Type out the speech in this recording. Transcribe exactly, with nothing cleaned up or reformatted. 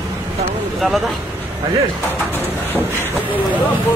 हजुर।